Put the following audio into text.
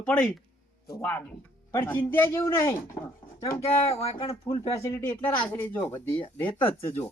પડી તો વાગે. પણ ચિંતા જેવું નહીં, કેમ કે વાંકણ ફૂલ ફેસિલિટી એટલે રાખેલી, જો બધી રેત જ છે જો.